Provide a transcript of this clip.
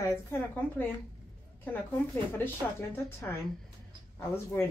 Guys, cannot complain. Cannot complain for the short length of time I was growing.